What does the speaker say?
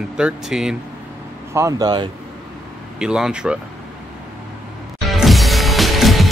13 Hyundai Elantra.